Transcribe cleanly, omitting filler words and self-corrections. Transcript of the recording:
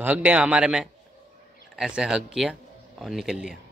हक डे हमारे में ऐसे हक किया और निकल लिया।